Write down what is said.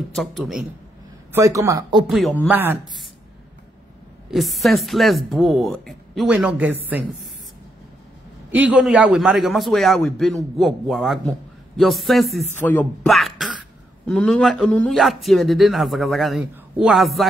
Talk to me. Before you come and open your mouth. A senseless boy. You will not get sense. Igho ne u ya wẹ marriage, ma sẹ wẹ ya wẹ ebe ne u guọguọ vbe agbọn. Your sense is for your back. Unu ya tie mwẹ dede na zaghazaga ni. Wa za.